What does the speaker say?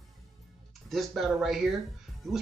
This battle right here, it was